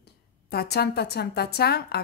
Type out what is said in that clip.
Tachán, tachán, tachán. A